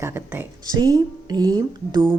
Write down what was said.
ಆಗುತ್ತೆ. ಶ್ರೀಂ ಹ್ರೀಂ ಧೂಮ್.